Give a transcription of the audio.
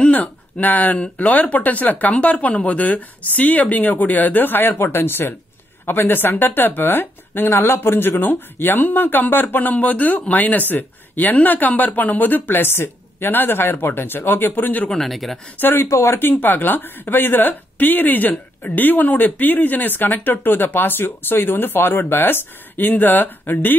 என் lower பொட்டன்ஷியலை compare பண்ணும்போது C அப்படிங்கக்கூடியது higher potential. அப்ப இந்த சென்டர் டேப்பை நீங்க நல்லா புரிஞ்சுக்கணும். எம் கம்பேர் பண்ணும்போது மைனஸ், என்ன கம்பேர் பண்ணும்போது பிளஸ், ஏன்னா இது higher potential. Okay, புரிஞ்சிருக்கும்னு நினைக்கிறேன். சரி, இப்போ ஒர்க்கிங் பார்க்கலாம். இப்போ இதுல B region, D1 உடைய P region is connected to the positive. So இது வந்து ஃபார்வர்ட் பயஸ். இந்த டி.